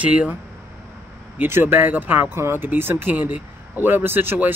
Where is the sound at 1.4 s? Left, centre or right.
Right.